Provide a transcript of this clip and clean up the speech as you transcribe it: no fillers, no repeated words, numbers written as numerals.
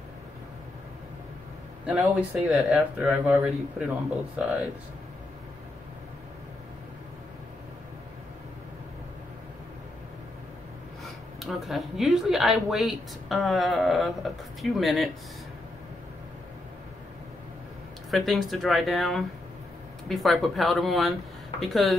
And I always say that after I've already put it on both sides. Okay, usually I wait a few minutes for things to dry down before I put powder on, because